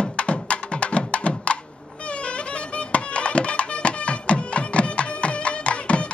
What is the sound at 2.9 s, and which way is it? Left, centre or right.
Music, left.